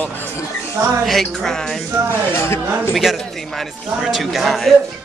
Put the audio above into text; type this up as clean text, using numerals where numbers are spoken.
Hate crime. We got a C minus for two guys.